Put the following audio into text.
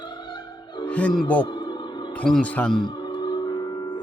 행복 동산.